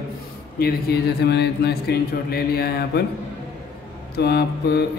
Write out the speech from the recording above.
ये देखिए, जैसे मैंने इतना स्क्रीनशॉट ले लिया है यहाँ पर, तो आप।